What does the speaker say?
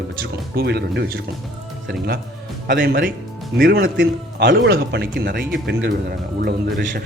வச்சுருக்கணும், two wheeler வண்டி வச்சுருக்கணும். சரிங்களா? அதே மாதிரி நிறுவனத்தின் அலுவலக பணிக்கு நிறைய பெண்கள் விரும்புகிறாங்க. உள்ளே வந்து.